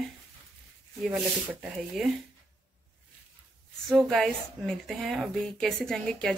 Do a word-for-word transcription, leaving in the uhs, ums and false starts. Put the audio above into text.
ये वाला दुपट्टा है ये। सो गाइस मिलते हैं अभी, कैसे जाएंगे क्या।